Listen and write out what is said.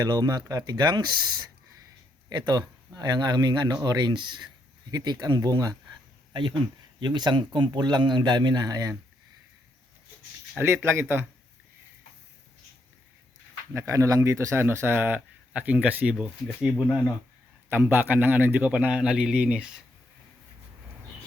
Hello mga katigangs. Ito ay ang aming orange. Hitik ang bunga. Ayun, yung isang kumpol lang ang dami na. Ayan. Alit lang ito. Nakaano lang dito sa aking gazebo. Gazebo na tambakan ng hindi ko pa nalilinis.